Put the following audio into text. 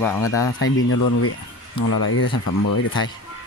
Bảo người ta thay pin cho luôn quý vị, hoặc là lấy cái sản phẩm mới để thay.